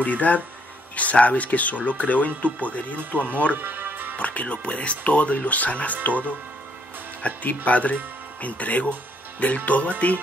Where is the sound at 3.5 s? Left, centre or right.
Right.